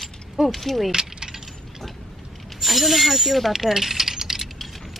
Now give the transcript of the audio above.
Ooh, kiwi. I don't know how I feel about this.